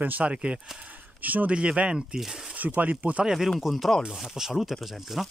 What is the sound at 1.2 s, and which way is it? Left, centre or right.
Speech, right.